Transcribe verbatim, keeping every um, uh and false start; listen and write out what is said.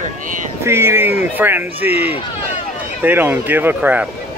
Feeding frenzy. They don't give a crap.